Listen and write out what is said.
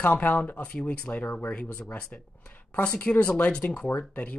Compound a few weeks later, where he was arrested. Prosecutors alleged in court that he